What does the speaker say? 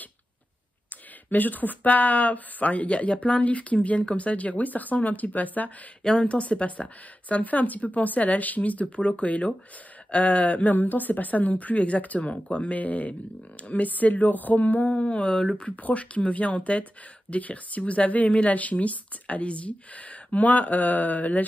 Mais je trouve pas... Enfin, il y a plein de livres qui me viennent comme ça, dire oui, ça ressemble un petit peu à ça. Et en même temps, c'est pas ça. Ça me fait un petit peu penser à l'Alchimiste de Paulo Coelho. Mais en même temps, c'est pas ça non plus exactement, quoi. Mais c'est le roman le plus proche qui me vient en tête d'écrire. Si vous avez aimé l'Alchimiste, allez-y. Moi,